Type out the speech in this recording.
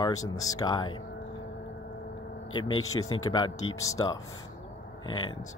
In the sky, it makes you think about deep stuff. And